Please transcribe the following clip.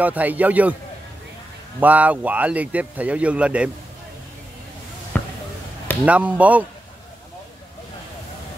Cho thầy giáo Dương. 3 quả liên tiếp thầy giáo Dương lên điểm. 5-4.